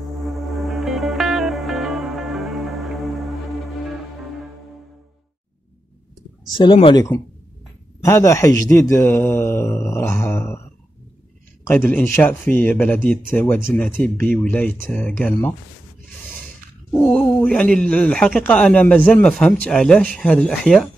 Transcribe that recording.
السلام عليكم. هذا حي جديد راه قيد الإنشاء في بلدية واد زناتي بولاية قالمة. ويعني الحقيقة أنا مازال ما فهمت علاش هذه الأحياء.